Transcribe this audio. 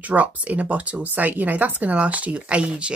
drops in a bottle. So, you know, that's going to last you ages.